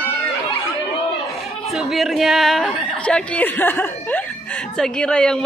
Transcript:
Supirnya Shakira. Shakira yang